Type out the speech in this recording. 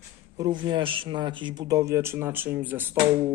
Również na jakiejś budowie czy na czymś ze stołu.